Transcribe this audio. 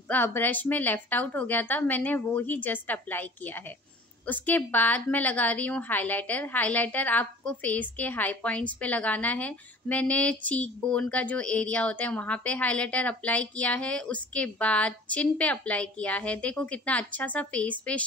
Brush में left out हो गया था, मैंने वो ही जस्ट अप्लाई किया है। उसके बाद मैं लगा रही हूँ हाइलाइटर। हाइलाइटर आपको फेस के हाई पॉइंट्स पे लगाना है। मैंने चीक बोन का जो एरिया होता है वहाँ पे हाइलाइटर अप्लाई किया है। उसके बाद चिन पे अप्लाई किया है। देखो कितना अच्छा सा फेस पे।